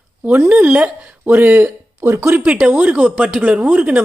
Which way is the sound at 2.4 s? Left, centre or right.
Centre.